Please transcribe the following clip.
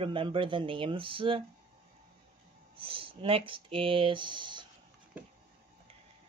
Remember the names. Next is